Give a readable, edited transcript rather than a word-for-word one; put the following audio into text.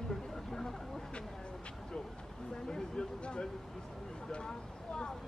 Залез туда.